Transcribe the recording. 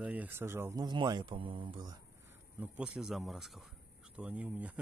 Я их сажал. Ну, в мае, по-моему, было. Но после заморозков. Что они у меня.